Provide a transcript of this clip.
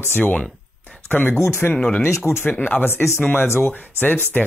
Das können wir gut finden oder nicht gut finden, aber es ist nun mal so, selbst der